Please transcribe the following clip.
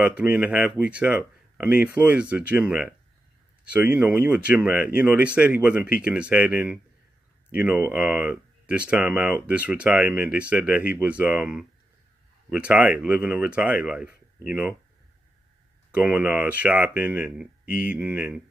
3.5 weeks out. I mean, Floyd is a gym rat. So, you know, when you're a gym rat, you know, they said he wasn't peeking his head in, you know, this time out, this retirement. They said that he was retired, living a retired life, you know, going shopping and eating and